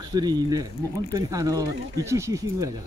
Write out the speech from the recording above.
薬にね、もう本当に1cc ぐらいだ。